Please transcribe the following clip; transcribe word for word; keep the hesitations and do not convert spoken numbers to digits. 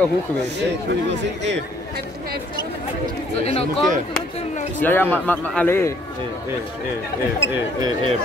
Wel goed geweest. Hey, ik wil zeggen, hey. In elkaar. Ja, ja, maar, maar, maar allee. Hey, hey, hey, hey, hey, hey, hey.